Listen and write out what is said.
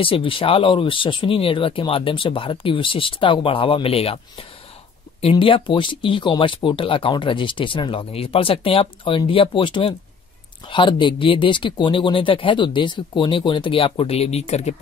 से विशाल और विश्वसनीय नेटवर्क के माध्यम से भारत की विशिष्टता को बढ़ावा मिलेगा। India Post e commerce portal account registration and login, ये पढ़ सकते हैं आप। और इंडिया पोस्ट में हर ये देश के कोने कोने तक है, तो देश के कोने कोने तक ये आपको डिलीवरी करके।